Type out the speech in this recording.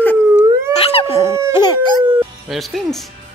Where's Sphinx?